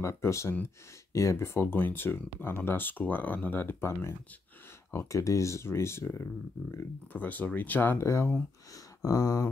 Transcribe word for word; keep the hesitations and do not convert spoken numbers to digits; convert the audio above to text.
Person here before going to another school or another department. Okay, this is uh, Professor Richard L. Um,